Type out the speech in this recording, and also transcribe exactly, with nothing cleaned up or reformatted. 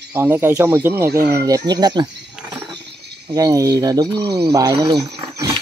Còn cái cây số mười chín này, cây này đẹp nhất nách nè. Cây này là đúng bài nó luôn.